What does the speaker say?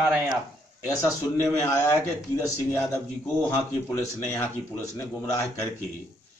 रहे हैं आप? ऐसा सुनने में आया है कि तीरथ सिंह यादव जी को वहाँ की पुलिस ने, यहाँ की पुलिस ने गुमराह करके।